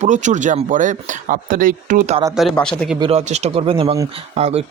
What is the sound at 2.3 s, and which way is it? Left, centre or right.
Speech, centre.